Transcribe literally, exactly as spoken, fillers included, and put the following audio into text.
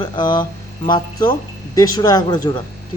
মাত্র দেড়শো টাকা করে জোড়া। ঠিক।